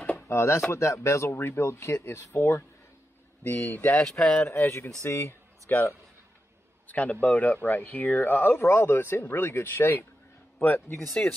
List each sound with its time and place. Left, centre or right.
0.3 s speech: left
3.6 s speech: left
3.9 s speech: centre
4.5 s speech: left
6.9 s speech: left